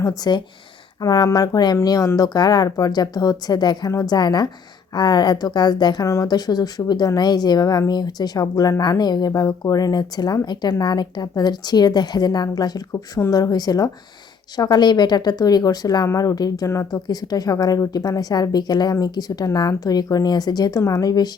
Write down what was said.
হচ্ছে আমার আম্মার ঘরে এমনি অন্ধকার, আর পর্যাপ্ত হচ্ছে দেখানো যায় না, আর এত কাজ দেখানোর মতো সুযোগ সুবিধা নাই। যেভাবে আমি হচ্ছে সবগুলো নান এভাবে করে নিচ্ছিলাম। একটা নান একটা আপনাদের ছিঁড়ে দেখা যায়, নানগুলো আসলে খুব সুন্দর হয়েছিল। সকালে এই ব্যাটারটা তৈরি করছিল আমার রুটির জন্য, তো কিছুটা সকালে রুটি বানাইছে আর বিকেলে আমি কিছুটা নান তৈরি করে নিয়ে আসি। যেহেতু মানুষ বেশি।